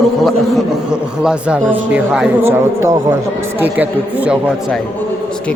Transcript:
Глаза розбігаються від того, скільки тут всього цей. Скільки.